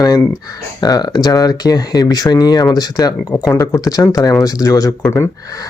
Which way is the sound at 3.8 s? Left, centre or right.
Left.